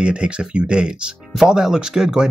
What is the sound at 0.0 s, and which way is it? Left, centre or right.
Speech, right.